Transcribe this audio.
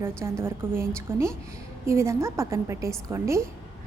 వచ్చేంత వరకు వేయించుకొని ఈ విధంగా పక్కన పెట్టేసుకోండి.